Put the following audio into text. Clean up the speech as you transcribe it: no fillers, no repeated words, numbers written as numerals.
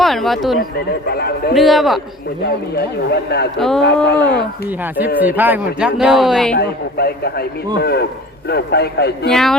บ่ตุน เรือบ่ โอ้ สี่ 50 สี่พายหมดจัก โดย ผู้ไปก็ให้มีโชค โรคภัยไข้เจ็บ ยาว